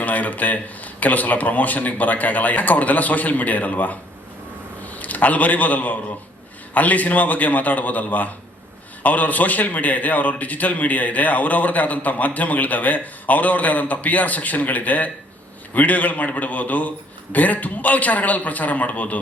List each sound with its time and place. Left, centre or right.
0.0 s a man's voice: left